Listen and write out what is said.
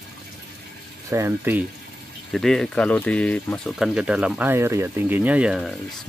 Senti. Jadi kalau dimasukkan ke dalam air ya tingginya ya.